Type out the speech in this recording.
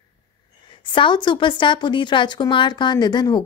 South superstar Puneet राजकुमार का निधन हो।